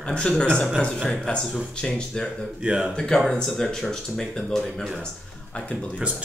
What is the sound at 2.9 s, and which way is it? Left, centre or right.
Speech, centre.